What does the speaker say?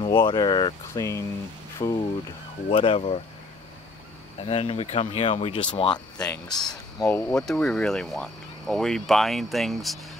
Water, clean food, whatever. And then we come here and we just want things. Well, what do we really want? Are we buying things?